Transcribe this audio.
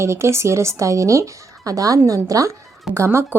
ಇದಕ್ಕೆ ಸೇರಿಸ್ತಾ ಇದ್ದೀನಿ. ಅದಾದ ನಂತರ ಘಮ.